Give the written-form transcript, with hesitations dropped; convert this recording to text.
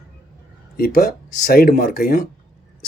இப்போ சைடு மார்க்கையும்.